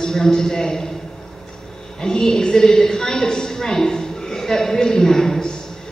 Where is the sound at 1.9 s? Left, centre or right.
Centre.